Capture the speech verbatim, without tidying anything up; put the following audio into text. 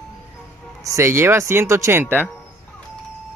Se lleva ciento ochenta.